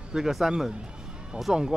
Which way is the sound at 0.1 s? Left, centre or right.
Right.